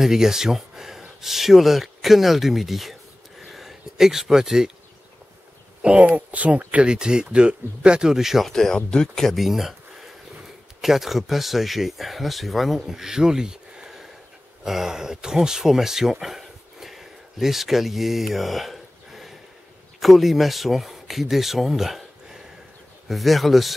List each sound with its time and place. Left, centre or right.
0.0 s speech: centre
5.8 s speech: right
8.5 s speech: centre